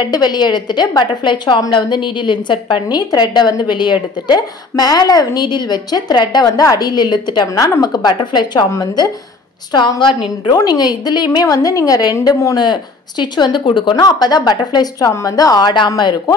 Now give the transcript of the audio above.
Thread வெளியே எடுத்துட்டு butterfly சாமில் வந்து நீடில் இன்சர்ட் பண்ணி த்ரெட்டை வந்து வெளியே எடுத்துட்டு மேலே நீடில் வச்சு த்ரெட்டை வந்து அடியில் இழுத்துட்டோம்னா நமக்கு பட்டர்ஃப்ளை சாம் வந்து ஸ்ட்ராங்காக நின்றும். நீங்கள் இதுலேயுமே வந்து நீங்கள் 2-3 ஸ்டிச் வந்து கொடுக்கணும். அப்போ தான் பட்டர்ஃப்ளை சாம் வந்து ஆடாமல் இருக்கும்.